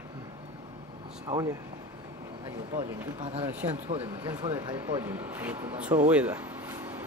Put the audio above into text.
啥问题？他有报警，就把他的线错的嘛，线错的他就报警，他就知道。错位的。